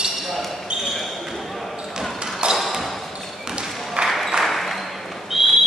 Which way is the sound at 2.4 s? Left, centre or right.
Right.